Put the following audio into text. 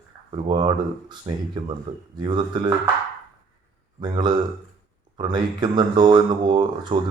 ഒരുപാട് സ്നേഹിക്കുന്നുണ്ട്. ജീവിതത്തിൽ നിങ്ങൾ പ്രണയിക്കുന്നുണ്ടോ എന്ന് ചോദ്യം.